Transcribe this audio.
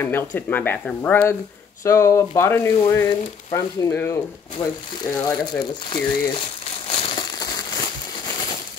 I melted my bathroom rug, so I bought a new one from Temu. Was, you know, like I said, was curious.